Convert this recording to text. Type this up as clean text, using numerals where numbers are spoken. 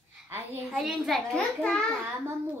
A gente vai cantar uma música.